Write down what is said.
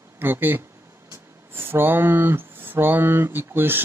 Okay, from equation.